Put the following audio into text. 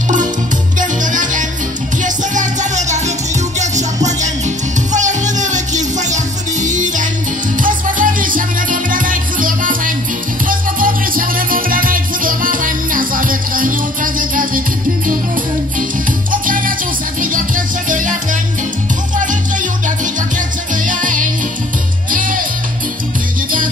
Then again. Yes, that another little you get chop again. Fire for the wicked, fire for the heathen. Cause my condition, I know me like to do my when. Cause my condition, I know me like to do my when. As I look on you, I think I be keeping the again. What kind of juice that we got catch the your friend? Who for the you that we got catch the your end? Hey, you got.